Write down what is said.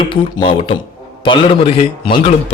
திருப்பூர் மாவட்டம் பல்லடம் அருகே மங்களம்.